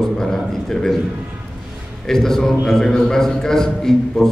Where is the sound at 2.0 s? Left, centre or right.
Centre.